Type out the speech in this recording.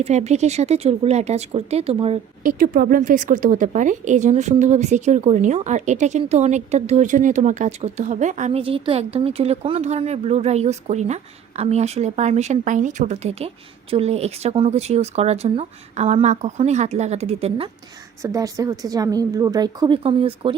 ফ্যাব্রিকের সাথে চুলগুলো অ্যাটাচ করতে তোমার একটু প্রবলেম ফেস করতে হতে পারে, এই জন্য সুন্দরভাবে সিকিউর করে নিও। আর এটা কিন্তু অনেকটা ধৈর্য নিয়ে তোমার কাজ করতে হবে। আমি যেহেতু একদমই চুলে কোনো ধরনের blue dry use করি না, আমি আসলে পারমিশন পাইনি ছোট থেকে চুলে এক্সট্রা কোনো কিছু ইউজ করার জন্য। আমার মা কখনোই হাত লাগাতে দিতেন না। সো that's হচ্ছে যে আমি ব্লু ড্রাই খুবই কম ইউজ করি।